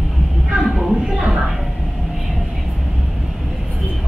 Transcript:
Kampung Selamat.